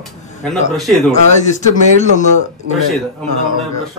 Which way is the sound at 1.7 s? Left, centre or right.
Left.